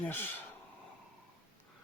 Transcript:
Również.